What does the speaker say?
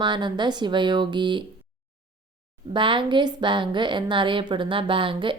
Premananda Sivayogi. Bankers bank എന്നറിയപ്പെടുന്ന bank.